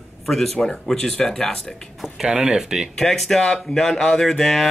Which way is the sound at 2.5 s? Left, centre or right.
Centre.